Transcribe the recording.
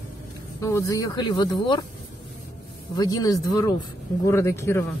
Ну вот, заехали во двор, в один из дворов города Кирова.